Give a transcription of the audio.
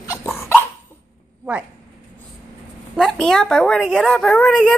What? Let me up. I want to get up. I want to get